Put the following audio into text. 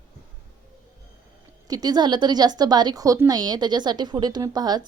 किती झालं तरी जास्त बारीक होत नाही आहे, त्याच्यासाठी पुढे तुम्ही पाहाच.